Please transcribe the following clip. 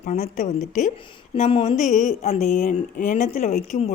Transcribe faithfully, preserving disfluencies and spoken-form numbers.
பணத்தை வந்துட்டு நம்ம வந்து அந்த எண்ணத்தில் வைக்கும்.